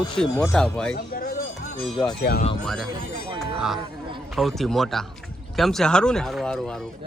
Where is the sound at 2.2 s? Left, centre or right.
Left.